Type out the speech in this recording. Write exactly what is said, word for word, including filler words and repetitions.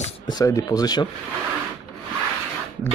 Inside the position.